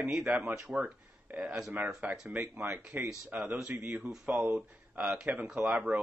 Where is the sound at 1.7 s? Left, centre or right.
Right.